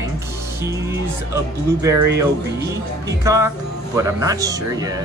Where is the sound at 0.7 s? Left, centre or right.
Centre.